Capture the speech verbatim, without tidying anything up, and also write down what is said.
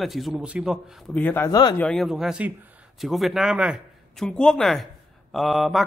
Là chỉ dùng được một sim thôi, bởi vì hiện tại rất là nhiều anh em dùng hai sim. Chỉ có Việt Nam này, Trung Quốc này, uh,